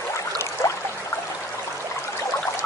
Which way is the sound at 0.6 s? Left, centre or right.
Left.